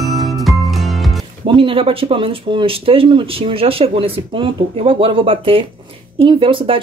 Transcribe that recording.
Bom, menina, já bati pelo menos por uns 3 minutinhos, já chegou nesse ponto. Eu agora vou bater em velocidade.